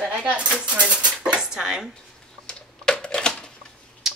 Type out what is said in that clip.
But I got this one this time.